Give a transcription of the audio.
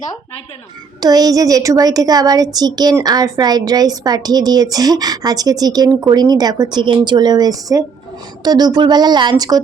তো এই যে জেঠু বাড়ি থেকে আবার চিকেন আর ফ্রাইড রাইস পাঠিয়ে দিয়েছে। আজকে চিকেন করিনি, দেখো চিকেন চলেও এসছে। তো দুপুরবেলা লাঞ্চ।